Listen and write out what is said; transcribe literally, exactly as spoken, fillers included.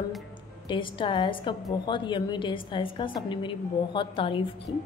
Test आया इसका, बहुत यम्मी टेस्ट था इसका, सबने मेरी बहुत तारीफ़ की।